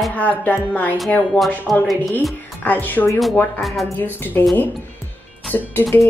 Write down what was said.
I have done my hair wash already. I'll show you what I have used today. So today